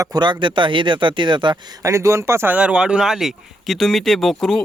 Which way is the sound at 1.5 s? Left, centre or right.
Right.